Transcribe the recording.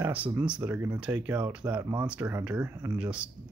Assassins that are going to take out that Monster Hunter and just